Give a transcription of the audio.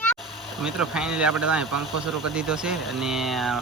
મિત્રો, ફાઇનલી આપણે ત્યાં પંખો શરૂ કરી દીધો છે અને.